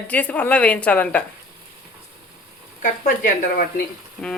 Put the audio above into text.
చేసి మళ్ళీ వేయించాలంట. కట్ బజ్జీ అంటారు వాటిని.